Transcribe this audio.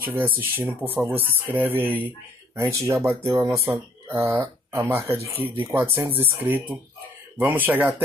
Estiver assistindo, por favor, se inscreve aí. A gente já bateu a nossa a marca de 400 inscritos. Vamos chegar até